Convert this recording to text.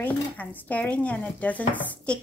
And stirring, and it doesn't stick.